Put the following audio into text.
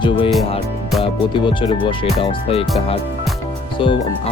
ঐতিহ্যবাহী হাট বা প্রতি বছরে বসে, এটা অস্থায়ী একটা হাট। সো।